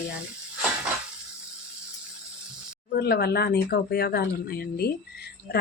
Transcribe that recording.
వేయాలి. కాయగూరల వల్ల అనేక ఉపయోగాలు ఉన్నాయండి.